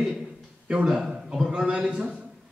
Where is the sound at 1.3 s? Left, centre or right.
Centre.